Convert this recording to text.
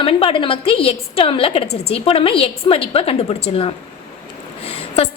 சமன்பாடு நமக்கு எக்ஸ் டேர்மில் கிடச்சிருச்சு. இப்போ நம்ம எக்ஸ் மதிப்பை கண்டுபிடிச்சிடலாம். ஃபஸ்ட்.